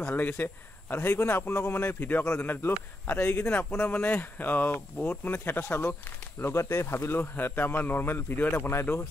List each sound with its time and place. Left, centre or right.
0.0 s a man's voice: left